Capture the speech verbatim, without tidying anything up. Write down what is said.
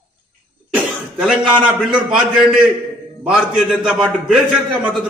తెలంగాణ బిల్లును పాస్ చేయండి. భారతీయ జనతా పార్టీ బేషరతుగా మద్దతు.